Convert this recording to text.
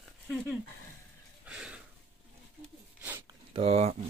ତ